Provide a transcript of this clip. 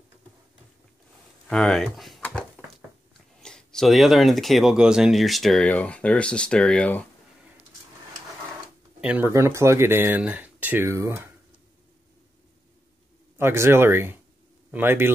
Alright. So the other end of the cable goes into your stereo. There's the stereo. And we're going to plug it in to auxiliary. It might be